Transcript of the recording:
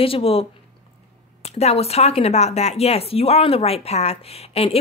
Individual that was talking about that, yes, you are on the right path, and it